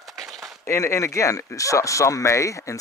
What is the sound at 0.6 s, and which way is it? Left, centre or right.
Speech, left.